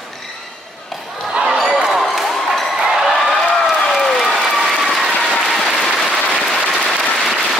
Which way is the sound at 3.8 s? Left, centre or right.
Centre.